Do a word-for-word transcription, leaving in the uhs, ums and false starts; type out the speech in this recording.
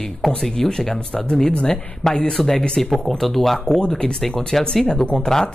Conseguiu chegar nos Estados Unidos, né? Mas isso deve ser por conta do acordo que eles têm com o T L C, né? Do contrato.